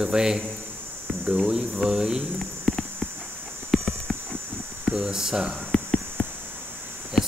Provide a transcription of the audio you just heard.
V đối với cơ sở.